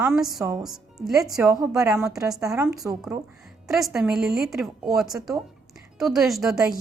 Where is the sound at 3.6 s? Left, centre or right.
Centre.